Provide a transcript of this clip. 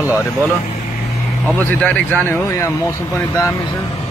हरे बल। अब चाहिँ डाइरेक्ट जाने हो। यहाँ मौसम पनि दामी छ।